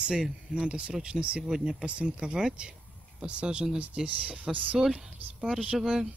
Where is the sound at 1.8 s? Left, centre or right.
Right.